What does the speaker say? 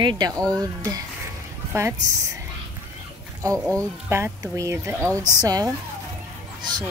The old pots, old pot with old soil. So